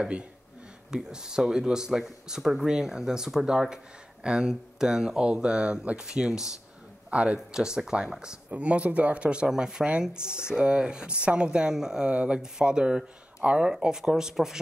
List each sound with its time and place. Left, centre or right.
0.0 s speech: centre